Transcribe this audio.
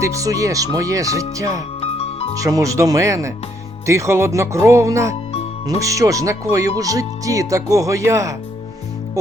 Ти псуєш моє життя? Чому ж до мене ти холоднокровна? Ну що ж накоїв у житті такого я?